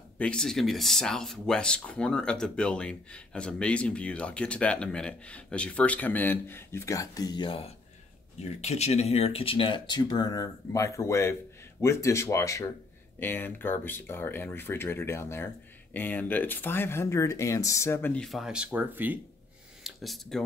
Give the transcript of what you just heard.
Basically, it's going to be the southwest corner of the building. Has amazing views. I'll get to that in a minute. As you first come in, you've got the your kitchen here, kitchenette, two burner, microwave with dishwasher and garbage and refrigerator down there. And it's 575 square feet. Let's go.